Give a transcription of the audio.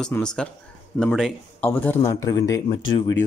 നമസ്കാർ. നമ്മുടെ അവതാർ നാട്ടറിവിന്റെ മറ്റൊരു വീഡിയോ.